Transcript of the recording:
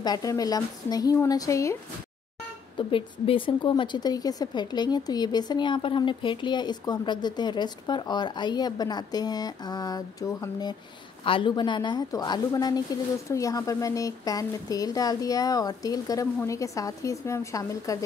Batter में lumps नहीं होना चाहिए। तो बेसन को हम अच्छे तरीके से फेंट लेंगे। तो ये बेसन यहाँ पर हमने फेंट लिया, इसको हम रख देते हैं रेस्ट पर। और आइए अब बनाते हैं जो हमने आलू बनाना है। तो आलू बनाने के लिए दोस्तों यहाँ पर मैंने एक पैन में तेल डाल दिया है और तेल गर्म होने के साथ ही इसमें हम शामिल कर देंगे।